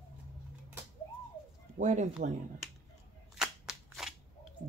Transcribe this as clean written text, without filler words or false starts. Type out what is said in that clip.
Wedding planner.